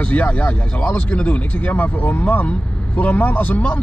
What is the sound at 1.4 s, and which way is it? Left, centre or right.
Speech, left.